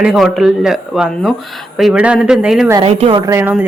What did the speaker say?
ഹോട്ടലിൽ വന്നു. അപ്പോൾ ഇവിടെ വന്നിട്ട് എന്തെങ്കിലും വെറൈറ്റി ഓർഡർ ചെയ്യണമെന്ന്.